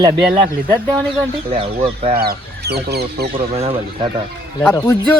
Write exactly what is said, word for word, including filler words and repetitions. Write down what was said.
એટલે બે લાખ લીધા જ દેવાની કંઠી. એટલે હવે ભાઈ, છોકરો છોકરો ભણાવવા લીધા હતા. આ પૂછજો.